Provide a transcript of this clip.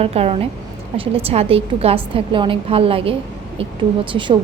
কারণে। আসলে ছাদে একটু গাছ থাকলে অনেক ভাল লাগে, একটু হচ্ছে।